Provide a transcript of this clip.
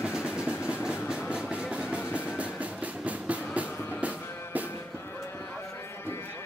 (no speech)